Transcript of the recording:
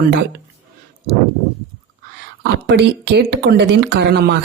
கொண்டாள். அப்படி கேட்டுக்கொண்டதின் காரணமாக.